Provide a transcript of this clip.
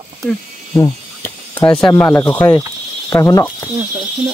ໄປແຊມມາແລ້ວກໍຄ່ອຍໄປພຸ້ນເນາະ.